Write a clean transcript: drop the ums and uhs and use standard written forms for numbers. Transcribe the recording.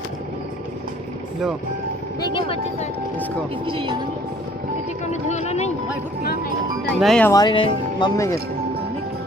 Low. देखिए 25 इसको। झोला नहीं? नहीं, हमारी नहीं, मम्मी के थे।